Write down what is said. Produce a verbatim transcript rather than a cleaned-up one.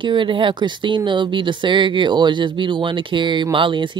Get ready to have Christina be the surrogate or just be the one to carry Molly and T.